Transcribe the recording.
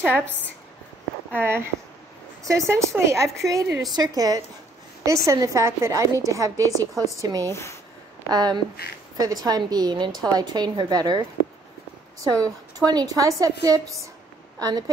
Push-ups. So essentially, I've created a circuit. This and the fact that I need to have Dayzee close to me for the time being until I train her better. So 20 tricep dips on the